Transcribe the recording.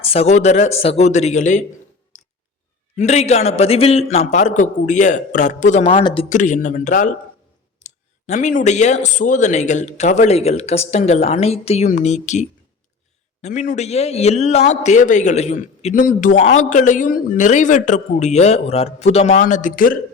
சகோதர சகோதரிகளே, இன்றைக்கான பதிவில் நாம் பார்க்கக்கூடிய ஒரு அற்புதமான திக்ரு என்னவென்றால், நம்மினுடைய சோதனைகள், கவலைகள், கஷ்டங்கள் அனைத்தையும் நீக்கி நம்மினுடைய எல்லா தேவைகளையும் இன்னும் துஆக்களையும் நிறைவேற்றக்கூடிய ஒரு அற்புதமான திக்ர்.